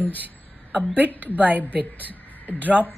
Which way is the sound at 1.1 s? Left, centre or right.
Left.